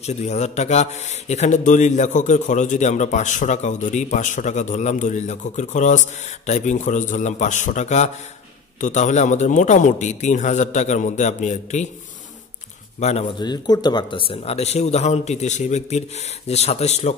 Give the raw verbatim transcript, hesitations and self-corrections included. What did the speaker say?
দুই হাজার টাকা। এখানে দলিল লেখকের খরচ যদি আমরা পাঁচশো টাকাও ধরি, পাঁচশো টাকা ধরলাম দলিল লেখকের খরচ, টাইপিং খরচ ধরলাম পাঁচশো টাকা, তো তাহলে আমাদের মোটামুটি তিন হাজার টাকার মধ্যে আপনি একটি বায়নামা দলিল করতে পারতেছেন। আর সেই উদাহরণটিতে সেই ব্যক্তির যে সাতাশ লক্ষ।